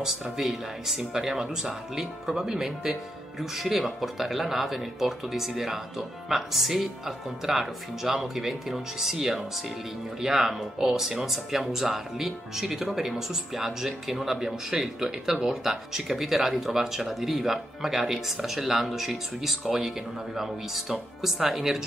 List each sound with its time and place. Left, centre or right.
0.4 s speech: centre